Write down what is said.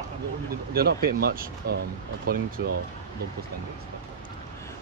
They're not paid much according to our local standards.